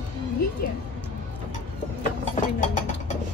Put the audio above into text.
Вики?